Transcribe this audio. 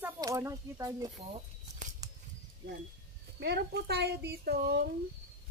Na po, oh, nakikita niyo po. Yan. Meron po tayo ditong